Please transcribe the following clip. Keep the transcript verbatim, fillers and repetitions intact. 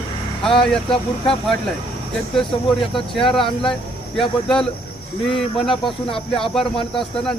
हा याचा बुरखा फाडलाय, जनतेसमोर याचा चेहरा आणलाय, याबद्दल मी मनापासून आपले आभार मानत असताना.